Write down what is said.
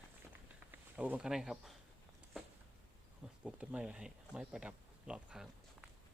เอาเบิ่งข้างในครับ ปลูกต้นไม้ไว้ให้ไม้ประดับรอบข้าง